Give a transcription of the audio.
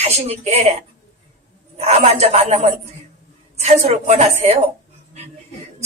자신 있게 암 환자 만나면 산소를 권하세요.